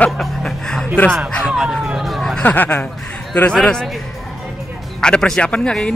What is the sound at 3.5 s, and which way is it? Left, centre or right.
Speech, centre.